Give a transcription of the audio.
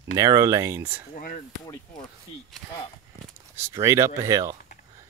Narrow lanes. 444 feet up. Straight up a hill.